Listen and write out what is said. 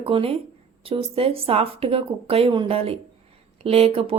కొని చూస్తే సాఫ్ట్గా కుక్ అయి ఉండాలి. లేకపోతే.